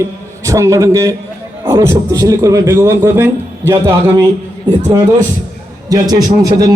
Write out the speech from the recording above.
সংগঠনকে আরও শক্তিশালী করবেন, বেগবান করবেন, যাতে আগামী ত্রয়োদশ জাতীয় সংসদের।